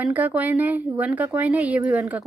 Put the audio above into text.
1 का कॉइन है, 1 का कॉइन है, ये भी 1 का।